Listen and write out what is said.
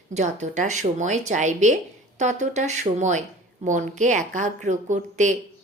যতটা সময় চাইবে ততটা সময় মনকে একাগ্র করতে।